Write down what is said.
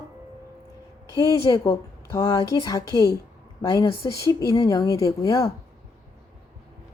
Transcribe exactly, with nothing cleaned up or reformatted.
케이제곱 더하기 사 케이 마이너스 십이는 영이 되고요.